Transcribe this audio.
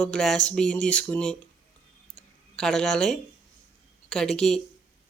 ఒక గ్లాస్ బియ్యం తీసుకుని కడగాలి. కడిగి.